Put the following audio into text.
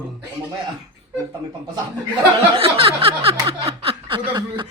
Mamaya, puta, may pampasabog. Puta.